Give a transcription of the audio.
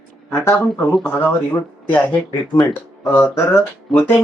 आता आपण प्रमुख भागावर येऊन ते आहे ट्रीटमेंट. तर मोत्या.